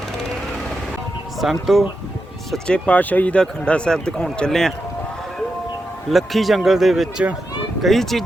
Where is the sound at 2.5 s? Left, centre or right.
Centre.